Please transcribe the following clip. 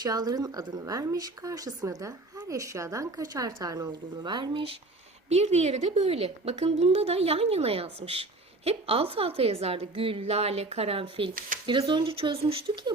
Eşyaların adını vermiş, karşısına da her eşyadan kaçar tane olduğunu vermiş. Bir diğeri de böyle. Bakın bunda da yan yana yazmış. Hep alt alta yazardı. Gül, lale, karanfil. Biraz önce çözmüştük ya.